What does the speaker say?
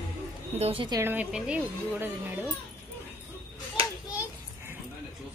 దోశ చేయడం అయిపోయింది, ఉగ్గు కూడా తిన్నాడు.